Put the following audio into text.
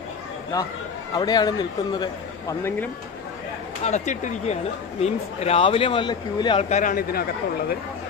അവിടെയാണ് നിൽക്കുന്നത്. വന്നെങ്കിലും അടച്ചിട്ടിരിക്കുകയാണ്. മീൻസ് രാവിലെ മുതൽ ക്യൂവിലെ ആൾക്കാരാണ് ഇതിനകത്തുള്ളത്.